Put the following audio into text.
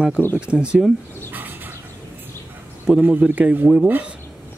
Macro de extensión. Podemos ver que hay huevos.